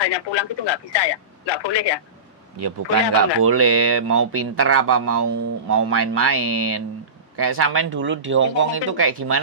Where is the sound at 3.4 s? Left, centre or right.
Right.